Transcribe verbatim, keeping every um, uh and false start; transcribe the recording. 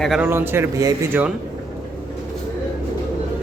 এগারো লঞ্চের VIP zone.